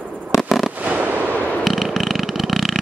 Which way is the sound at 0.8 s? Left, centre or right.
Right.